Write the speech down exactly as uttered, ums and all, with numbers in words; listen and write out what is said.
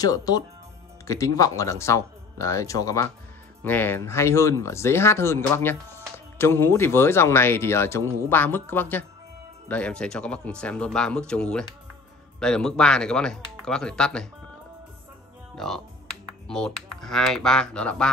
Trợ tốt cái tiếng vọng ở đằng sau. Đấy, cho các bác nghe hay hơn và dễ hát hơn các bác nhé. Chống hú thì với dòng này thì uh, chống hú ba mức các bác nhé. Đây em sẽ cho các bác cùng xem luôn ba mức chống hú này. Đây là mức ba này các bác này, các bác có thể tắt này. Đó, một, hai, ba, đó là ba.